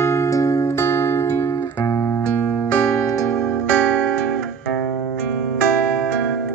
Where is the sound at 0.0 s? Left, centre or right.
Left.